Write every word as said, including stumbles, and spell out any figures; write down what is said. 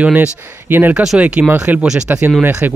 Y en el caso de Kim Ángel, pues está haciendo una ejecución.